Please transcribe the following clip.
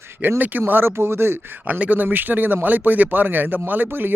என்னைக்கு மாறப்போகுது? அன்னைக்கு அந்த மிஷினரி இந்த மலைப்பகுதியை பாருங்கள். இந்த மலைப்பகுதியில்.